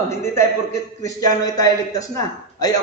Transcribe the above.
Hindi tayo porket Kristiyano ay tayo ligtas na. Ay.